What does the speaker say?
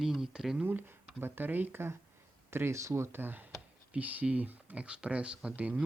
Ліній 3.0, батарейка, 3 слота PCI Express 1.0.